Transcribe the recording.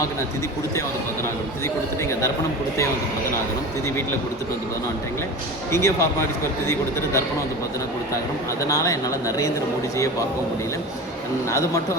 நான் திதி கொடுத்தே வந்து பார்த்தீங்கன்னா, திதி கொடுத்துட்டு இங்கே தர்ப்பணம் கொடுத்தே வந்து பார்த்தீங்கன்னா ஆகணும். திதி வீட்டில் கொடுத்துட்டு வந்து பார்த்தீங்கன்னா வந்துட்டாங்களே, இங்கே ஃபார்மாலிட்டிஸ் திதி கொடுத்துட்டு தர்ப்பணம் வந்து பார்த்தீங்கன்னா கொடுத்தாகணும். அதனால் என்னால் நரேந்திர மோடிஜியை பார்க்க முடியல. அது மட்டும்.